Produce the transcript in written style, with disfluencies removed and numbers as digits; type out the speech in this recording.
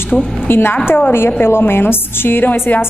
E na teoria, pelo menos, tiram esse